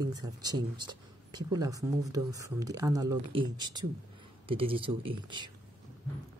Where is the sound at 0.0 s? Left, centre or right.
Centre.